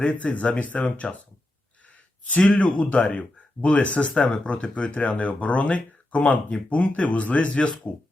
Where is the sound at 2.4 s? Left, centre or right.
Left.